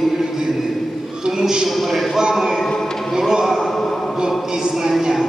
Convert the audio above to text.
Людини, тому що перед вами дорога до пізнання.